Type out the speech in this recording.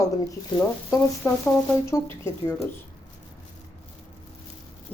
Aldım 2 kilo. Domatesten salatayı çok tüketiyoruz.